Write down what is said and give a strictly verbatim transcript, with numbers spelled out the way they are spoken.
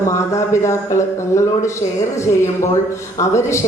മാതാപിതാക്കൾ നിങ്ങളോട് ഷെയർ ചെയ്യുമ്പോൾ അവർ.